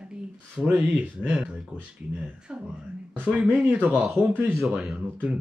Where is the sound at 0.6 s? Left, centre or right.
Right.